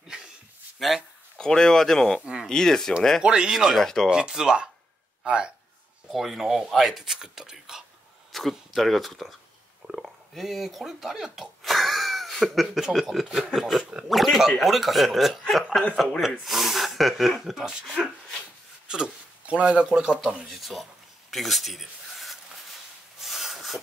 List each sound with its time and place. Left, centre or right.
0.7 s speech: centre
1.4 s speech: centre
3.2 s speech: centre
3.7 s speech: centre
4.1 s speech: centre
6.0 s speech: centre
8.3 s speech: centre
18.9 s speech: centre
21.3 s a sound: centre